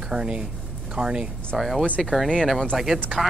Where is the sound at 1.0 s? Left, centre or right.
Right.